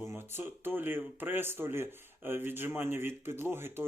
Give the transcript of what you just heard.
Це то ли прес, то ли віджимання від підлоги, то